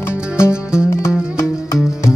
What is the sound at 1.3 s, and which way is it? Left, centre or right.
Music, left.